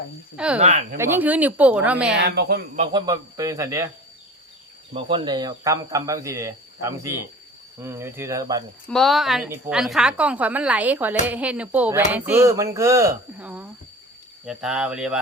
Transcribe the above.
เออ นั่นเห็นบ่ ก็ยังถือนิ้วโป้เนาะแม่ บางคนบ่เป็นสันเด้ บางคนได้กำไปจังซี่เด้กำซี่ อยู่ถือธนบัตรนี่ บ่ อัน นี่โป้ อันขากล้องข่อยมันไหลข่อยเลยเฮ็ดนิ้วโป้ไป มัน จังซี่ คือ มันคือ อ๋อ ยะถาวาริว